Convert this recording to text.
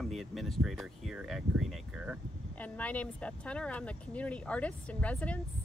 I'm the administrator here at Greenacre. And my name is Beth Tenner. I'm the community artist in residence.